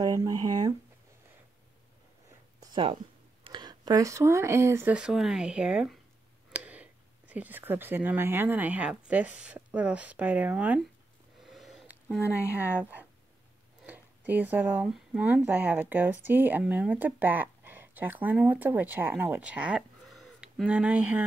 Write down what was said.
In my hair. So, first one is this one right here. See, it just clips into my hand. Then I have this little spider one. And then I have these little ones. I have a ghosty, a moon with a bat, Jacqueline with the witch hat, and a witch hat. And then I have